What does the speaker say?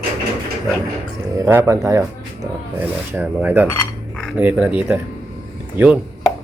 Ayan, hirapan tayo. Ito, ayan na siya mga idol. Lagay ko na dito. Yun.